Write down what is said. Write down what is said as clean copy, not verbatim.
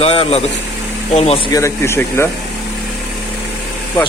Ayarladık. Olması gerektiği şekilde.